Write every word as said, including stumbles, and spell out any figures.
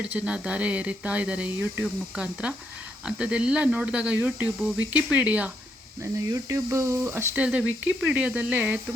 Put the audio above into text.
ಜನ ಧಾರೆ ಎರಿತಾ ಇದ್ದಾರೆ ಯೂಟ್ಯೂಬ್ ಮುಖಾಂತರ. ಅಂಥದ್ದೆಲ್ಲ ನೋಡಿದಾಗ ಯೂಟ್ಯೂಬು, ವಿಕಿಪೀಡಿಯಾ, ನಾನು ಯೂಟ್ಯೂಬು ಅಷ್ಟೇ ಅಲ್ಲದೆ ವಿಕಿಪೀಡಿಯಾದಲ್ಲೇ.